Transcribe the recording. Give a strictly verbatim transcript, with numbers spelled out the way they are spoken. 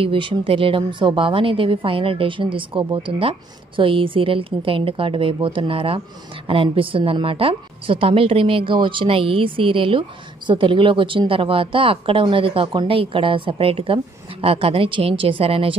ఈ విషయం తెలియడం, so Bhavani Devi final decision తీసుకోబోతుందా, so ఈ సీరియల్కి ఇంకా ఎండ్ కార్డు వేయబోతున్నారా అని అనిపిస్తుంది అనమాట. సో తమిళ్ రీమేక్గా వచ్చిన ఈ సీరియల్ సో తెలుగులోకి వచ్చిన తర్వాత అక్కడ ఉన్నది కాకుండా ఇక్కడ సపరేట్గా ఆ కథని చేంజ్ చేశారనే.